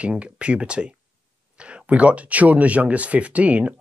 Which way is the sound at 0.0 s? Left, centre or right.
Right.